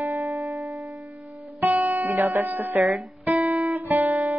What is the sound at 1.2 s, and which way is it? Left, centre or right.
Music, right.